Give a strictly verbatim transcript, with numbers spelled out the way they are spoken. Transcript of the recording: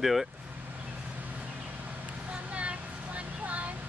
Do it. One Max, one climb.